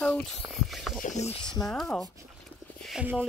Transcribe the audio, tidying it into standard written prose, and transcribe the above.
Toad, what can you smell? And Lolly.